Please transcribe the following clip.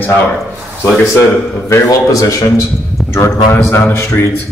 Tower. So like I said, very well positioned. George Brown is down the street.